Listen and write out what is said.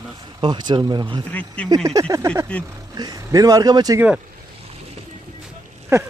Oh canım benim, hadi. Titrettin beni, titrettin. Benim arkama çekiver.